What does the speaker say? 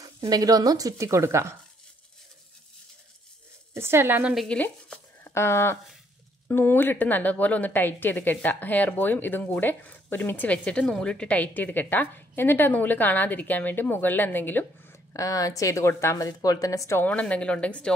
എന്തെങ്കിലും ഒന്ന് ചുറ്റി കൊടുക്കുക. ജസ്റ്റ് അല്ലാന്നുണ്ടെങ്കിൽ നൂലിട്ട് നല്ലപോലെ ഒന്ന് ടൈറ്റ് ചെയ്ത് കെട്ടുക. ഹെയർ ബോയും ഇതും കൂടെ ഒരുമിച്ച് വെച്ചിട്ട് നൂലിട്ട് ടൈറ്റ് ചെയ്ത് കെട്ടുക. എന്നിട്ട് ആ നൂല് കാണാതിരിക്കാൻ വേണ്ടി മുകളിൽ എന്തെങ്കിലും ചെയ്ത് കൊടുത്താൽ മതി. ഇതുപോലെ തന്നെ സ്റ്റോൺ എന്തെങ്കിലും ഉണ്ടെങ്കിൽ സ്റ്റോൺ.